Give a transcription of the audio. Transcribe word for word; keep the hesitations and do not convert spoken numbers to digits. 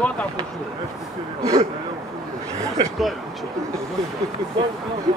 Там?